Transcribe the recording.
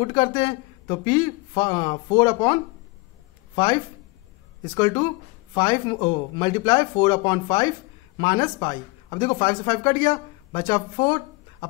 Put करते हैं तो P 4/5 equal to 5 multiply 4/5 minus pi। अब देखो 5 से 5 कट गया, बचा 4। अब।